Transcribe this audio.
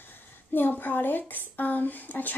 nail products. I